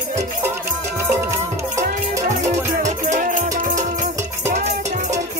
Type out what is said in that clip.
(no speech)